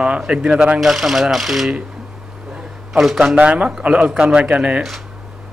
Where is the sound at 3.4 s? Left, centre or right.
Centre.